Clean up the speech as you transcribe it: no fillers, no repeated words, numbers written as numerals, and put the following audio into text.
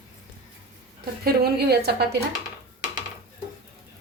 तर फिरवून घेऊया चपातीला.